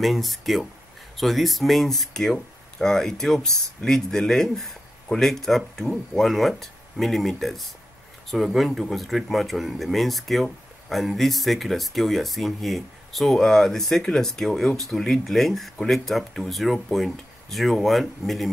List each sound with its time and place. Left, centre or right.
0.0 s speech: centre